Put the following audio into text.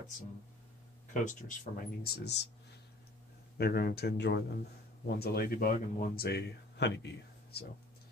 Some coasters for my nieces. They're going to enjoy them. One's a ladybug and one's a honeybee. So.